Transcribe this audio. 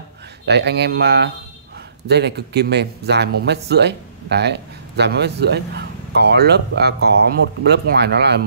Đấy anh em, dây này cực kỳ mềm, dài 1,5 mét. Đấy, dài 1,5 mét. Có một lớp ngoài nó là.